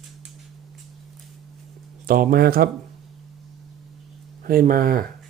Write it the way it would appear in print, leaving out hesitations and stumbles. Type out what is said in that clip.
ต่อมาครับ ให้มา